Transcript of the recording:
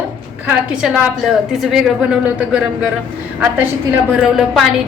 खा किशाला आपलं तिचं वेगळं बनवलं होतं गरम गरम. आताशी तिला भरवलं पाणी.